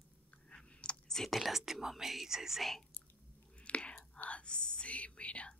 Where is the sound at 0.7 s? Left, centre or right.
Centre.